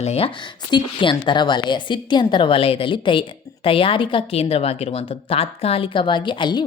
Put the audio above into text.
ವಲಯ, ಸ್ಥಿತ್ಯಂತರ ವಲಯ. ಸ್ಥಿತ್ಯಂತರ ವಲಯದಲ್ಲಿ ತಯಾರಿಕಾ ಕೇಂದ್ರವಾಗಿರುವಂಥದ್ದು, ತಾತ್ಕಾಲಿಕವಾಗಿ ಅಲ್ಲಿ.